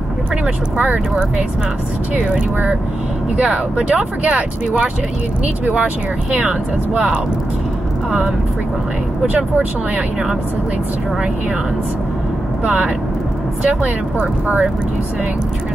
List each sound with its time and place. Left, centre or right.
2.1 s speech: right
6.4 s speech: right
12.6 s speech: right